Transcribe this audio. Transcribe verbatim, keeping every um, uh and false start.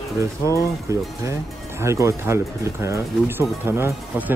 그래서 그 옆에 다 이거 다 레플리카야. 여기서부터는.